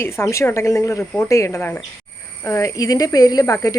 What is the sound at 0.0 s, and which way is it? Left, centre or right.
A woman's voice, left.